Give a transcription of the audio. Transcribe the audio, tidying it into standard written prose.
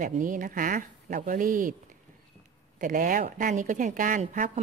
แบบนี้นะคะ เราก็รีด แต่แล้วด้านนี้ก็เช่นกันพับเข้า